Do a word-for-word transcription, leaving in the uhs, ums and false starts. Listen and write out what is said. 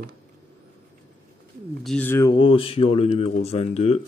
dix euros sur le numéro vingt-deux.